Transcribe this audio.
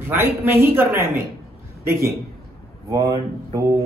Right में ही करना है हमें। देखिए 1 2।